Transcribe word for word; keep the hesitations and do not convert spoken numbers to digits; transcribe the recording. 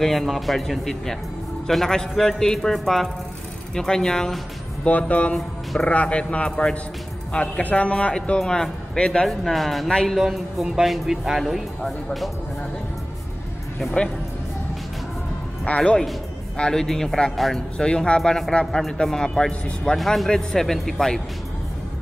Ganyan mga parts yung teeth niya. So naka square taper pa yung kanyang bottom bracket mga parts. At kasama nga ito nga pedal na nylon combined with alloy. Alloy ba to? Tignan natin. Siyempre. Alloy. Alloy din yung crank arm. So yung haba ng crank arm nito mga parts is one hundred seventy-five.